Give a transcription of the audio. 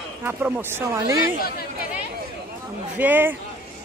A promoção ali. Vamos ver.